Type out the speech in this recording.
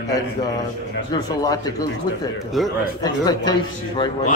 And there's a lot that goes with that. Expectations, right?